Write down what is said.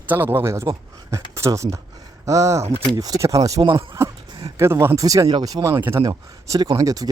잘라 놓으라고 해가지고 붙여줬습니다. 아, 아무튼 이 후드캡 하나 15만원. 그래도 뭐 한 2시간 일하고 15만원 괜찮네요. 실리콘 한 개, 두 개.